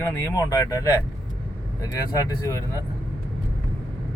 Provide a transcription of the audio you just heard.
നിയമം ഉണ്ടായിട്ടല്ലേ KSRTC വരുന്നത്.